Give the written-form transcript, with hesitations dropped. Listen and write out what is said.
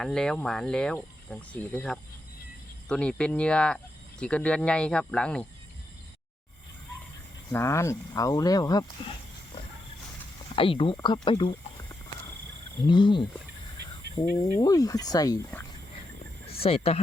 านแล้วหมานแล้วจังสีเลยครับ ตัวนี้เป็นเหยื่อขี้กระเดือนใหญ่ครับหลังนี่ นานเอาแล้วครับ ไอ้ดุกครับไอ้ดุก นี่ โอ้ยใส่ตา